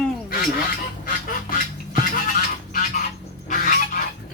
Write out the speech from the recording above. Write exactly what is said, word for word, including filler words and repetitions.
นี่เนาะ